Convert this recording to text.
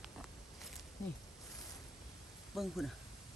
นี่ เบิ่งพุ่นน่ะ